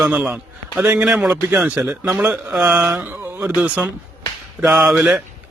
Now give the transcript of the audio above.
എന്നുള്ളതാണ്. അതെങ്ങനെയാണ് മുളപ്പിക്കാന്ന് വെച്ചാൽ നമ്മൾ ഒരു ദിവസം രാവിലെ